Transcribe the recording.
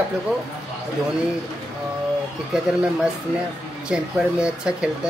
आप लोग को धोनी क्रिकेटर में मस्त में चैम्पर में अच्छा खेलता है।